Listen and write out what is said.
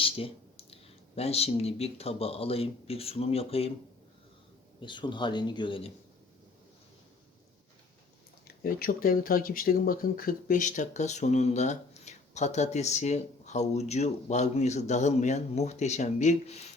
Pişti. Ben şimdi bir tabağa alayım, bir sunum yapayım ve son halini görelim. Evet, çok değerli takipçilerim, bakın 45 dakika sonunda patatesi, havucu, barbunyası dağılmayan muhteşem bir